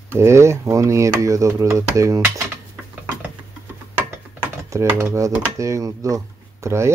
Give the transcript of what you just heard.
On nije bio dobro dotegnut. Treba ga dotegnut do kraja.